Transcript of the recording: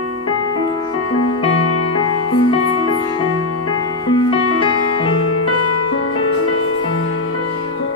(no speech)